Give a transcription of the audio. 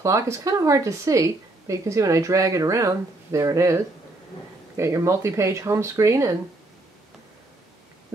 Clock. It's kind of hard to see, but you can see when I drag it around, there it is. You got your multi-page home screen and